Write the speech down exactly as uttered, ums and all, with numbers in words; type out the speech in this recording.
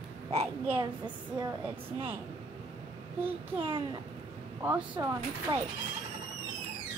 That gives the seal its name. He can also inflate.